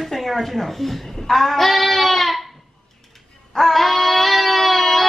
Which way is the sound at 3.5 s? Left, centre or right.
Centre.